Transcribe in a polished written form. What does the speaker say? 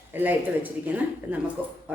എല്ലാം ഇട്ട് വെച്ചിരിക്കുന്നത്. നമുക്ക്.